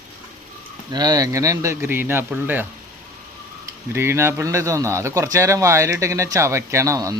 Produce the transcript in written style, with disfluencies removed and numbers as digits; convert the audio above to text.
എങ്ങനെയുണ്ട് green ആപ്പിളിന്റെയാ? Green ആപ്പിളിന്റെ ഇതൊന്നും അത് കുറച്ചു നേരം വായിലിട്ട് ഇങ്ങനെ ചവയ്ക്കണം.